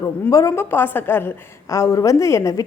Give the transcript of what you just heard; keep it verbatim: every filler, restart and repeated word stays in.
ரொம்ப ரொம்ப பாசக்காரர். அவர் வந்து என்னை.